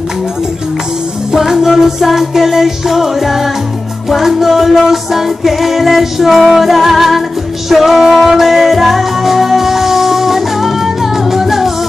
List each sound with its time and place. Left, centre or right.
1.3 s music: centre